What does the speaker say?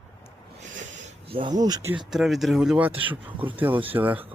Заглушки треба відрегулювати, щоб крутилося легко.